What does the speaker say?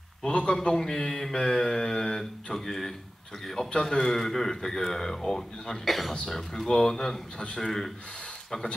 노석 감독님의 저기 업자들을 되게 인상 깊게 봤어요. 그거는 사실 약간.